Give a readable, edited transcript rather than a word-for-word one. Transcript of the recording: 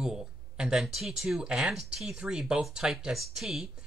And then T2 and T3 both typed as T.